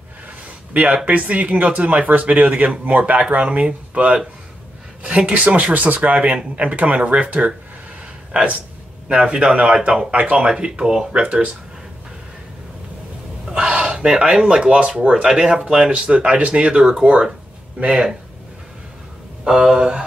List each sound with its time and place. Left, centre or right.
0.7 s speech: right
5.0 s speech: right
9.1 s speech: right
10.1 s speech: right
10.6 s speech: right
13.5 s a sound: right
13.9 s speech: centre
14.6 s speech: right
15.2 s a sound: centre
16.0 s speech: right
17.8 s a sound: centre
19.4 s a sound: centre